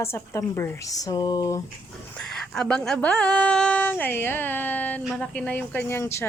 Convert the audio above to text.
September. So, abang-abang! Ayan, malaki na yung kanyang tiyan.